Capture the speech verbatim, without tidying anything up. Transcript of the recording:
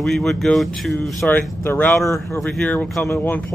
We would go to, sorry, the router over here will come at one point.